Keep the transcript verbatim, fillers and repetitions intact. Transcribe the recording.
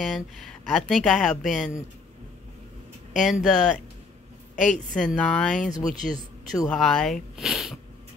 I think I have been in the eights and nines, which is too high.